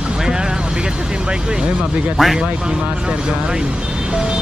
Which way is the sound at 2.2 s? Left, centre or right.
Centre.